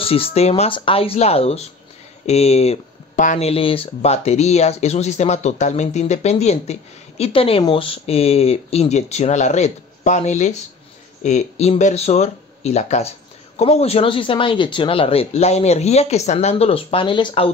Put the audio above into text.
Sistemas aislados, paneles, baterías, es un sistema totalmente independiente y tenemos inyección a la red, paneles, inversor y la casa. ¿Cómo funciona un sistema de inyección a la red? La energía que están dando los paneles.